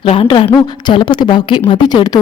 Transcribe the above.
రాను రాను చలపతి బాబుకి మతి చెడుతూ.